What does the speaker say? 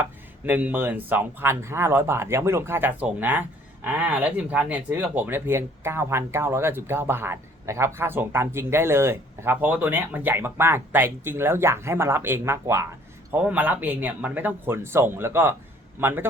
12,500 บาท ยังไม่รวมค่าจัดส่งนะ และที่สำคัญเนี่ยซื้อกับผมเนี่ยเพียง 9,999 บาทนะครับค่าส่งตามจริงได้เลยนะครับเพราะว่าตัวเนี้ยมันใหญ่มากๆ แต่จริงๆแล้วอยากให้มารับเองมากกว่า เพราะว่ามารับเองเนี่ยมันไม่ต้องขนส่งแล้วก็มันไม่ต้อง